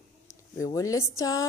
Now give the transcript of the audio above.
We will start.